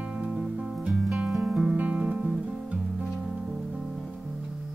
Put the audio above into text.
(no speech)